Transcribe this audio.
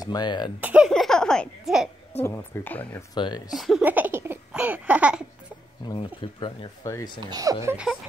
Mad. No, I didn't. So I'm going to poop right in your face. No, you're not. I'm going to poop right in your face and your face.